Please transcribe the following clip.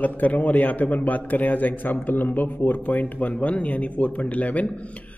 कर रहा हूँ और यहाँ पे अपन बात कर रहे हैं आज एग्जाम्पल नंबर 4.11 यानी 4.11।